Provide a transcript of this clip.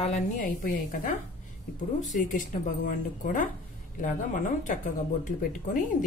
అన్నీ అయిపోయాయి కదా. ఇప్పుడు శ్రీకృష్ణ భగవానుడికి కూడా ఇలాగా మనం చక్కగా బొట్లు పెట్టుకొని.